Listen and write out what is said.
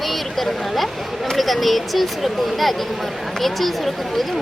இருக்கிறதுனால நம்மளுக்கு அந்த எச்சில் சுரப்பு வந்து அதிகமாக இருக்கும். எச்சில் சுரக்கும் போது.